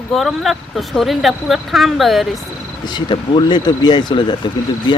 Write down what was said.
গরম লাগতো, শরীরটা পুরো ঠান্ডা হয়ে রয়েছে। সেটা বললে তো বিয়াই চলে যেত, কিন্তু বিয়া।